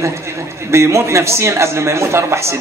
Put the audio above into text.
بيموت نفسيا قبل ما يموت 4 سنين.